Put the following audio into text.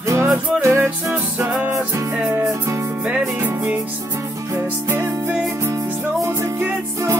Grudge would exercise and air for many weeks. Pressed in vain, his nose against the